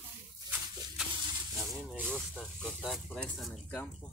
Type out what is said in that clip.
A mí me gusta cortar fresa en el campo.